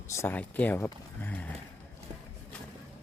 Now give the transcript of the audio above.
ทรายแก้วครับ